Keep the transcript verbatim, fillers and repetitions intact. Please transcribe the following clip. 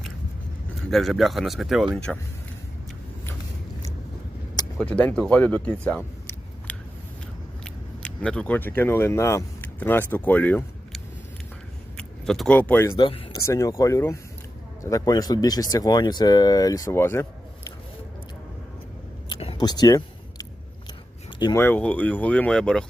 Де вже бляха насмітив, але нічого. Коротше, день тут ходить до кінця. Мене тут, коротше, кинули на тринадцяту колію. До такого поїзда синього кольору. Я так зрозумів, що тут більшість цих вагонів — це лісовози. Пусті. І моє, в гол- і в голові моє барахло.